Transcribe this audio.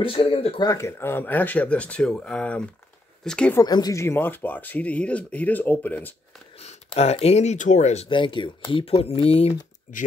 We're just gonna get into cracking. I actually have this too. This came from MTG Moxbox. He does openings. Andy Torres, thank you. He put me,